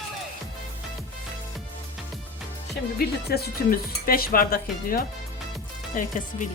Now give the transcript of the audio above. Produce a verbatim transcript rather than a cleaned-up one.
Şimdi bir litre sütümüz beş bardak ediyor. Herkes bilir.